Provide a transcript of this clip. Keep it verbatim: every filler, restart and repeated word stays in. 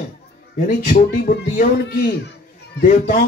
यानी छोटी बुद्धि है उनकी। देवताओं।